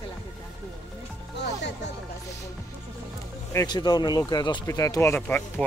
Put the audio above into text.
Exit only lukee, tossa pitää tuolta.